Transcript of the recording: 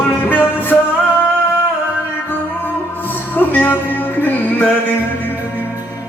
울면 살고 서면 끝나는.